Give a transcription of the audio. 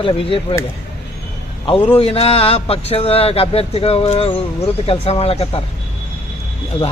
BJP ಒಳಗೆ ಅವರು ಇನ್ನ ಪಕ್ಷದ ಅಭ್ಯರ್ಥಿಗಳ ವಿರುದ್ಧ ಕೆಲಸ ಮಾಡ್ಲಕತ್ತಾರ. ಅದು.